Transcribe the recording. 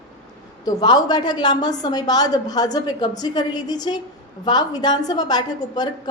તો વાવ બેઠક લાંબા સમય બાદ ભાજપે કબજે કરી લીધી છે. વાવ વિધાનસભા બેઠક ઉપર.